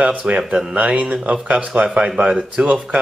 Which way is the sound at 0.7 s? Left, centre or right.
Right.